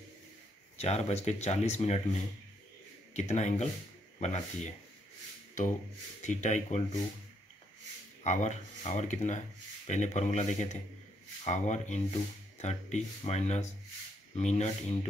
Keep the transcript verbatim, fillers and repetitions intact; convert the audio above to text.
चार बज के चालीस मिनट में कितना एंगल बनाती है। तो theta equal to hour, hour कितना है, पहले फार्मूला देखे थे, hour into thirty minus minute into.